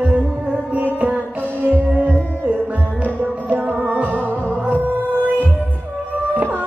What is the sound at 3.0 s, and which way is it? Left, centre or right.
Music, right.